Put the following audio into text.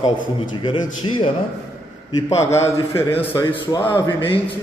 O fundo de garantia, né? E pagar a diferença aí suavemente.